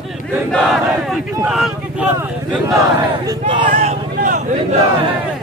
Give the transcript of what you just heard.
जिंदा है। पाकिस्तान के कातिल जिंदा है। जिंदा है। जिंदा है।